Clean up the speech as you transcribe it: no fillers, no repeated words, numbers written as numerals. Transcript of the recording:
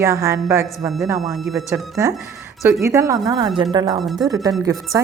Handbags வந்து நான் வாங்கி வச்சுருந்தேன். ஸோ இதெல்லாம் தான் நான் ஜென்ரலாக வந்து ரிட்டன் கிஃப்ட்ஸாக.